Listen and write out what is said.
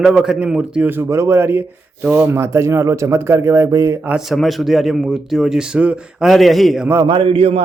વખતની મૂર્તિઓ શું, બરોબર આરીએ. તો માતાજીનો આટલો ચમત્કાર કહેવાય ભાઈ, આજ સમય સુધી આર્ય મૂર્તિઓ હજી શું અને રહી. અમારા વિડીયોમાં.